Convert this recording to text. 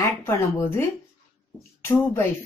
Add பண்ணும்போது 2 by